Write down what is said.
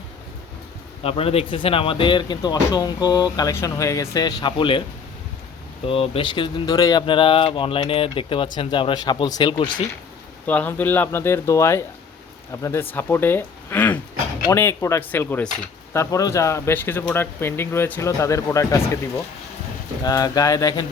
আপনারা দেখতেছেন আমাদের কিন্তু অসংখ্য কালেকশন হয়ে গেছে সাপলের। তো বেশ কিছুদিন ধরেই আপনারা অনলাইনে দেখতে পাচ্ছেন যে আমরা সাপল সেল করছি। তো আলহামদুলিল্লাহ আপনাদের দোয়ায়, আপনাদের সাপোর্টে অনেক প্রোডাক্ট সেল করেছি। তারপরেও যা বেশ কিছু প্রোডাক্ট পেন্ডিং রয়েছিল তাদের প্রোডাক্ট আজকে দিব। গায়ে দেখেন।